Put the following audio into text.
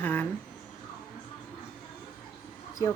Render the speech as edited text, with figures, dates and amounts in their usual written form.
หาร เคี่ยว